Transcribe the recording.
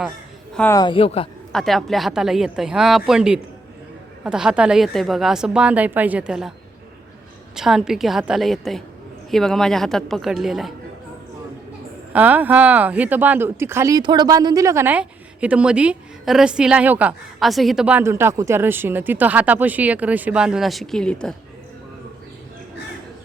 हां, हो का, आता आपल्या हाताला येतंय. हां पंडित, आता हाताला येतंय बघा. असं बांधाय पाहिजे त्याला, छानपैकी हाताला येतंय. हे बघा, माझ्या हातात पकडलेलं आहे. हां हां, इथं बांधू, ती खाली थोडं बांधून दिलं का नाही, इथं मधी रस्सीला, हो का, असं इथं बांधून टाकू त्या रशीनं. तिथं हातापाशी एक रशी बांधून अशी केली तर.